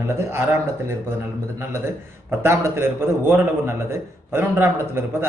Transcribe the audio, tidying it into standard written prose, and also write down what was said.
நல்லது, 6ஆம் இடத்தில் இருப்பது நல்லது, 10ஆம் இடத்தில் இருப்பது ஓரளவு நல்லது, 11ஆம் இடத்தில் இருப்பது.